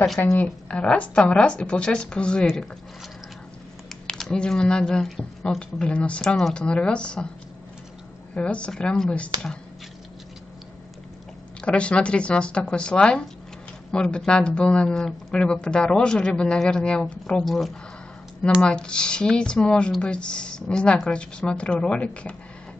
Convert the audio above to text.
Так они раз, там раз, и получается пузырик. Видимо, надо... Вот, блин, но все равно вот он рвется. Рвется прям быстро. Короче, смотрите, у нас такой слайм. Может быть, надо было, наверное, либо подороже, либо, наверное, я его попробую намочить, может быть. Не знаю, короче, посмотрю ролики.